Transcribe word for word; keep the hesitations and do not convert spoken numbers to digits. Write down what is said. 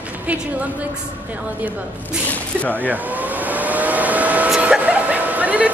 Patriot Olympics, and all of the above. Uh, yeah. What did it